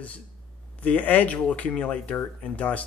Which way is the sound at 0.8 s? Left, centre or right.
Left.